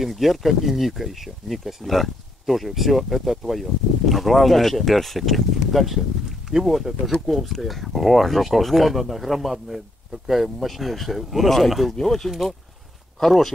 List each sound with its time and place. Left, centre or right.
0.0 s speech: centre
12.3 s speech: centre